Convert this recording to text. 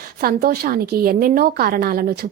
సంతోషానికి ఎన్నెన్నో కారణాలను.